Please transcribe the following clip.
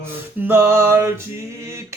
날.